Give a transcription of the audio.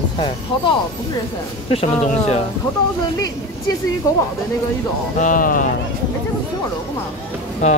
菜。猴豆不是人参。这什么东西啊？猴豆是近似于狗宝的那个一种。啊。哎，这不是水果萝卜吗？啊。